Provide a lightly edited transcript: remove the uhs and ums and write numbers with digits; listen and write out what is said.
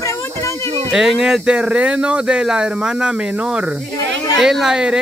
En el terreno de la hermana menor. En la